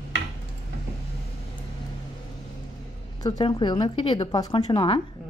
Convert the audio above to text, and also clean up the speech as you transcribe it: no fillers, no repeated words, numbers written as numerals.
Tudo tranquilo, meu querido. Posso continuar?